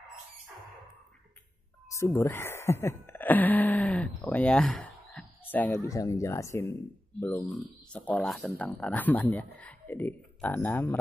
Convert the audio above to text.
Subur. Pokoknya saya nggak bisa menjelasin, belum sekolah tentang tanaman ya. Jadi tanam.